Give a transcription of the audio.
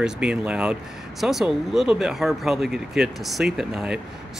Is being loud. It's also a little bit hard probably to get to sleep at night.